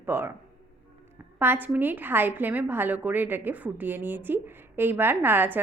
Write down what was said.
পর 5 minute high ফ্লেমে ভালো করে এটাকে ফুটিয়ে নিয়েছি। এইবার নাড়াচাড়া।